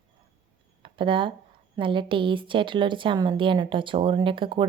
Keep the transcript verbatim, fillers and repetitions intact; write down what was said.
അപ്പോൾ ഇതാ നല്ല ടേസ്റ്റി ആയിട്ടുള്ളൊരു ചമ്മന്തിയാണ് കേട്ടോ. ചോറിന്റെയൊക്കെ കൂടെ.